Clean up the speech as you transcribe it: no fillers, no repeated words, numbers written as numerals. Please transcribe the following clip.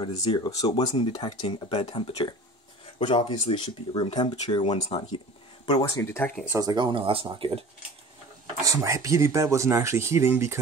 To 0, so it wasn't detecting a bed temperature, which obviously should be a room temperature when it's not heating. But it wasn't detecting it, so I was like, oh no, that's not good. So my heated bed wasn't actually heating because